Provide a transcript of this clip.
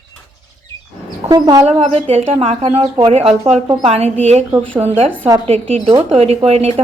খুব ভালোভাবে তেলটা মাখানোর পরে অল্প অল্প পানি দিয়ে খুব সুন্দর সফট একটি ডো তৈরি করে নিতে।